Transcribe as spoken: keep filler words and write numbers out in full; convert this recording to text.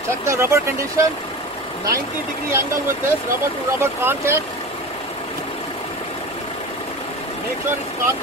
Check the rubber condition. ninety degree angle with this, rubber to rubber contact. Make sure it's contact.